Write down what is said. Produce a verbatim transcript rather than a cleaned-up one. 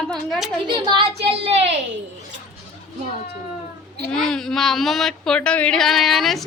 ఇది మా చెల్లె. ఉమ్, మా అమ్మమ్మకి ఫోటో వీడియో అనగానే.